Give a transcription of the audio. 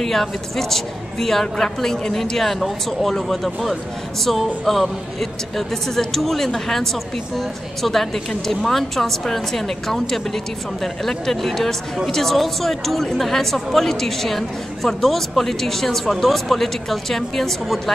With which we are grappling in India and also all over the world. So this is a tool in the hands of people so that they can demand transparency and accountability from their elected leaders. It is also a tool in the hands of politicians, for those politicians, for those political champions who would like